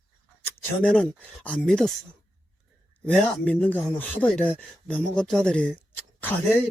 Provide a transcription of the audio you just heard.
처음에는 안 믿었어. 왜 안 믿는가 하면 하도 이래 묘목업자들이 가대.